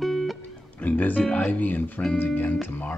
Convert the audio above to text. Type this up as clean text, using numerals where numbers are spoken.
And visit Ivy and friends again tomorrow.